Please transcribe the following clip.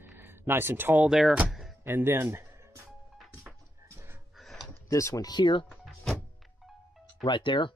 Nice and tall there. And then this one here, right there.